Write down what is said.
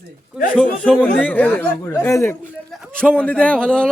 সম্বন্ধী, এই যে সম্বন্ধী দেখা ভালো ভালো।